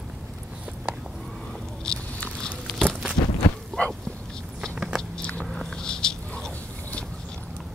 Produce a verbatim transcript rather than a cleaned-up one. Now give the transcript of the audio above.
Well.